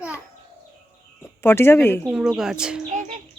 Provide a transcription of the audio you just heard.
পটি যাবি? কুমড়ো গাছ।